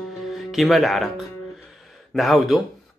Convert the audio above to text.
كيما العرق. نعاودو.